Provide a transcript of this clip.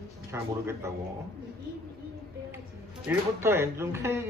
잘 모르겠다고. 1부터 n 중 k.